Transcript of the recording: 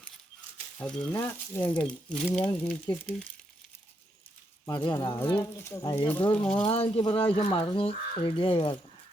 അത് പിന്നെ വേഗം കഴിയും. ഇതിങ്ങനെ തിരിച്ചിട്ട് മറിയണം. അത് ഇതൊരു മൂന്നാലഞ്ച് പ്രാവശ്യം മറിഞ്ഞ് റെഡിയായി വരണം.